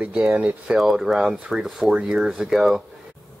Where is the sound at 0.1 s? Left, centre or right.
Centre.